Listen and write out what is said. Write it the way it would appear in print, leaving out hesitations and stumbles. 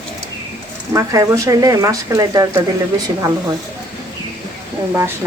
মাখায় বসাইলে মাসকালাই ডালটা দিলে বেশি ভালো হয়, বাসনা।